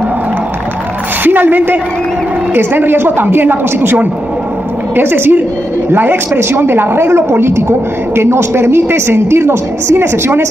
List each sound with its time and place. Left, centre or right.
1.2 s a woman's voice: right